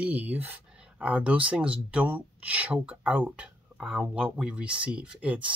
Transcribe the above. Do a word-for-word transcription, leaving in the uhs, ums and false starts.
Uh, those things don't choke out uh, what we receive. It's